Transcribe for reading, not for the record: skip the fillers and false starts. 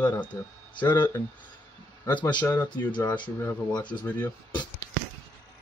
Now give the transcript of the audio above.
That out there. Shout out, and that's my shout out to you, Josh, if you ever watch this video.